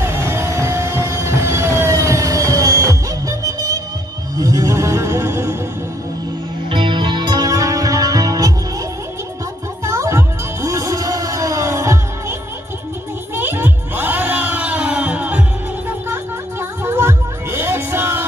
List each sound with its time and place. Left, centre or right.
0.0 s music: right
6.7 s music: right
9.8 s music: right
13.4 s music: right
16.8 s music: right